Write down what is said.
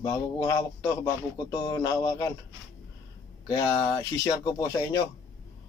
Bago kong hawak to, bago ko to nahawakan. Kaya share ko po sa inyo.